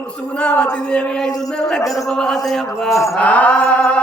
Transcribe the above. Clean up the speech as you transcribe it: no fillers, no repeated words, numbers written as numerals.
సుగుణావతి దేవి 5 నెలల గర్భవతి అవ్వా.